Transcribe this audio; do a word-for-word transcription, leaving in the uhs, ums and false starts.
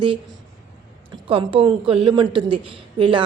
కొంప కొల్లుమంటుంది. వీళ్ళ.